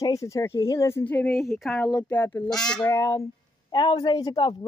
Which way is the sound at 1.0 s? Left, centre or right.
Left.